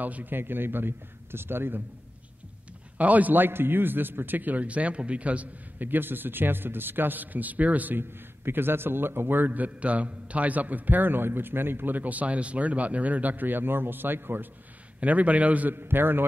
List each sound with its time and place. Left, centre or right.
0.0 s a man's voice: right
3.0 s a man's voice: right
8.0 s a man's voice: right
15.0 s a man's voice: right
15.7 s a man's voice: right